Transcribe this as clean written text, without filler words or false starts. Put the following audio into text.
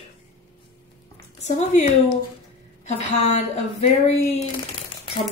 Some of you have had a very